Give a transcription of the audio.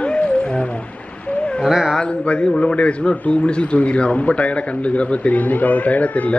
ஆமாம், ஆனால் ஆளுங்க பார்த்தீங்கன்னா உள்ள கொண்டே வச்சோம்னா 2 மினிட்ஸில் தூங்கிடுவேன். ரொம்ப டயர்டாக கண்ணில் இருக்கிறப்ப தெரியும். இன்றைக்கி அவ்வளோ டயர்டாக தெரியல.